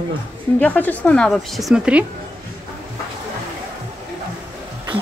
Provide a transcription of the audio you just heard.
Я хочу слона вообще, смотри.